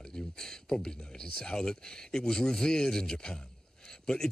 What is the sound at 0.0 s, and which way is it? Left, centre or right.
Speech, centre.